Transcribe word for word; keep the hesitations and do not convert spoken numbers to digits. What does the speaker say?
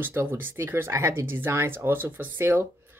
Stuff with the stickers. I have the designs also for sale.